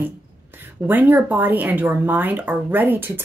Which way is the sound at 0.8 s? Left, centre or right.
Right.